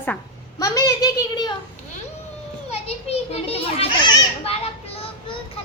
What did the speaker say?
सांग. मम्मी देते की इकडे हो. माझी.